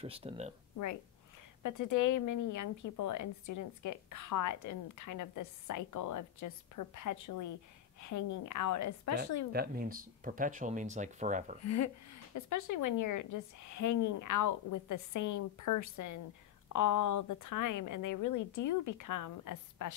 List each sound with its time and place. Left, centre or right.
0.0 s speech: centre
1.6 s a woman's voice: left
9.5 s speech: right
11.6 s a woman's voice: left